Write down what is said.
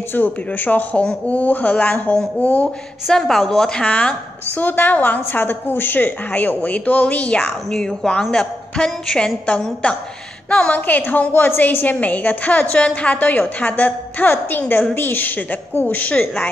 筑，比如说红屋、荷兰红屋、圣保罗堂、苏丹王朝的故事，还有维多利亚女皇的喷泉等等。那我们可以通过这一些每一个特征，它都有它的特定的历史的故事来。